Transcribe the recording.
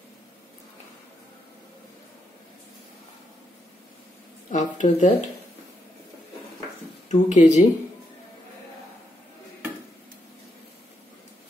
After that, 2 kg.